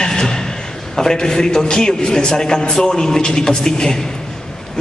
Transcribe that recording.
Certo, avrei preferito anch'io dispensare canzoni invece di pasticche.